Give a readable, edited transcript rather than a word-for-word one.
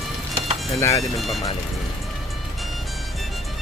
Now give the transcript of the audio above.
ด้านหน้าก็จะเป็นประมาณอย่างนี้